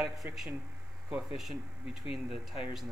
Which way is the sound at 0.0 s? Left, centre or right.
Centre.